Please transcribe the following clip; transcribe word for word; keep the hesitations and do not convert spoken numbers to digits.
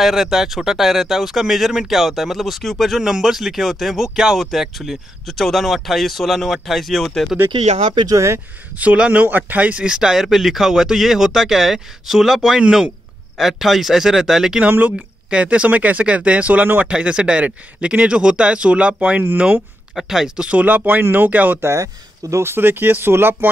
Tyre रहता है, छोटा टायर रहता है, उसका मेजरमेंट क्या होता है, मतलब उसके ऊपर जो नंबर्स लिखे होते हैं वो क्या होते हैं एक्चुअली, जो चौदह नौ अट्ठाईस, सोलह नौ अट्ठाईस ये होते हैं। तो देखिए यहाँ पे जो है सोलह नौ अट्ठाईस इस टायर पे लिखा हुआ है। तो ये होता क्या है, सोलह पॉइंट नौ अट्ठाईस ऐसे रहता है, लेकिन हम लोग कहते समय कैसे कहते हैं सोलह नौ अट्ठाईस ऐसे डायरेक्ट, लेकिन ये जो होता है सोलह पॉइंट नौ अट्ठाईस, तो सोलह पॉइंट नौ क्या होता है, तो दोस्तों देखिए सोलह।